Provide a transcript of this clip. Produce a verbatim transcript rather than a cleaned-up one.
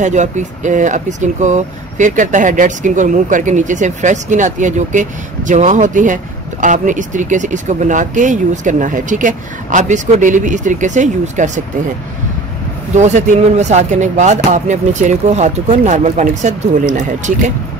है जो आपकी आपकी स्किन को फेयर करता है, डेड स्किन को रिमूव करके नीचे से फ्रेश स्किन आती है जो कि जमा होती है। तो आपने इस तरीके से इसको बना के यूज़ करना है, ठीक है। आप इसको डेली भी इस तरीके से यूज़ कर सकते हैं। दो से तीन मिनट मसाज करने के बाद आपने अपने चेहरे को, हाथों को नॉर्मल पानी के साथ धो लेना है, ठीक है।